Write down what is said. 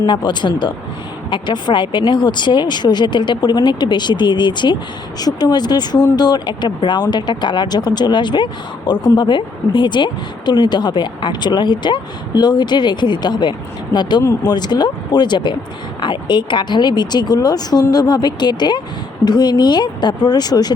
না পছন্দ। একটা ফ্রাই প্যানে হচ্ছে সরিষার তেলটা পরিমাণে একটু বেশি দিয়ে দিয়েছি। শুকনো মরিচগুলো সুন্দর একটা ব্রাউন একটা কালার যখন চলে আসবে ওরকমভাবে ভেজে তুলে নিতে হবে। আর চুলার হিটটা লো হিটে রেখে দিতে হবে, নয়তো মরিচগুলো পুড়ে যাবে। আর এই কাঁঠালি বিচিগুলো সুন্দরভাবে কেটে ধুয়ে নিয়ে তারপরে সরিষার